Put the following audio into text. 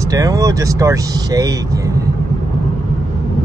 Steering wheel just starts shaking.